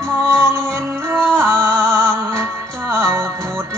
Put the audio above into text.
มองเห็นร่างเจ้าผุด